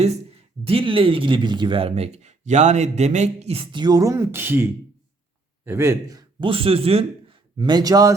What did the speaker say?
Dille ilgili bilgi vermek. Yani demek istiyorum ki, evet, bu sözün mecazi.